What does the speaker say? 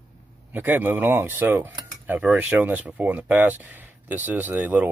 Okay, moving along. So I've already shown this before in the past. This is a little